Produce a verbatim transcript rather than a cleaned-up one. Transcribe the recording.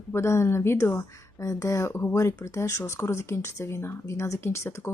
Попадали на відео, е, де говорять про те, що скоро закінчиться війна. Війна закінчиться такого.